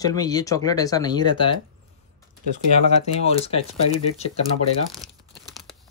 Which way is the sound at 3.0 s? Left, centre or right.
Centre.